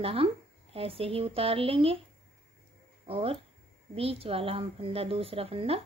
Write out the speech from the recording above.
हम ऐसे ही उतार लेंगे और बीच वाला हम फंदा, दूसरा फंदा।